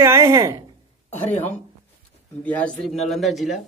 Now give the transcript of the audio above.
आए हैं? अरे हम बिहार शरीफ नालंदा जिला।